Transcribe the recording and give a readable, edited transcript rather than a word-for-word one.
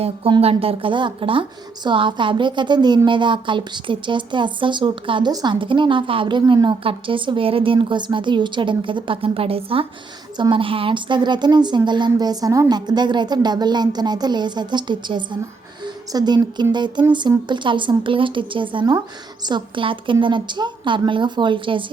కొంగు అంటారు కదా అక్కడ. సో ఆ ఫ్యాబ్రిక్ అయితే దీని మీద కలిపి స్టిచ్ చేస్తే అస్సలు సూట్ కాదు. సో అందుకే నేను ఆ ఫ్యాబ్రిక్ నేను కట్ చేసి వేరే దీనికోసం అయితే యూజ్ చేయడానికి అయితే పక్కన పడేసా. సో మన హ్యాండ్స్ దగ్గర అయితే నేను సింగిల్ లైన్ వేసాను, నెక్ దగ్గర అయితే డబుల్ లైన్తో అయితే లేస్ అయితే స్టిచ్ చేశాను. సో దీని కింద అయితే నేను చాలా సింపుల్గా స్టిచ్ చేశాను. సో క్లాత్ కింద వచ్చి నార్మల్గా ఫోల్డ్ చేసి.